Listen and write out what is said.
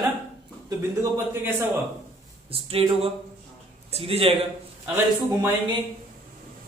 ना, तो बिंदु का पथ का कैसा होगा? स्ट्रेट होगा, सीधे जाएगा। अगर इसको घुमाएंगे।